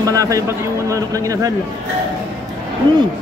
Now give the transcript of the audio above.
Malasa yung manok ng inasal.